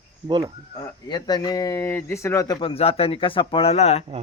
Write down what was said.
बोला. येताना दिसलं होतं, पण जाताना कसा पळाला.